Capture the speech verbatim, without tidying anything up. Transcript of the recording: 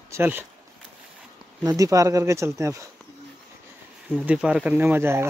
चल नदी पार करके चलते हैं अब, नदी पार करने में मजा आएगा।